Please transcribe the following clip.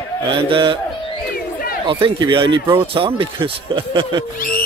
And I think he only brought on because.